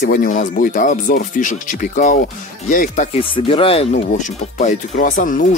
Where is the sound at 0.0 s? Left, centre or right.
Left.